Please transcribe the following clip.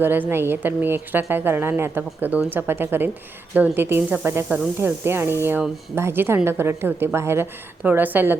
गरज नाही आहे, तर मी एक्स्ट्रा काय करणार नाही. आता फक्त 2 चपात्या करेन, 2 ते 3 चपात्या करून ठेवते आणि भाजी थंड करत ठेवते. बाहेर थोडासा.